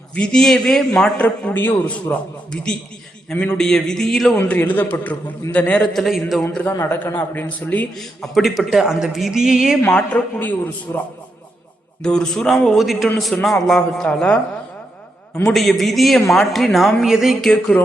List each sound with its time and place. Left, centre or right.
0.1 s a man's voice: centre
1.2 s a man's voice: left
3.3 s a man's voice: centre
4.4 s a man's voice: left
5.9 s a man's voice: centre
6.7 s a man's voice: left
7.9 s a man's voice: centre
9.8 s a man's voice: left
12.0 s a man's voice: centre
15.4 s a man's voice: centre
17.4 s a man's voice: centre